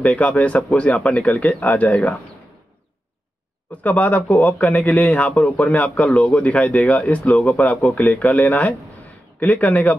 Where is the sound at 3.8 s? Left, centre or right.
Left.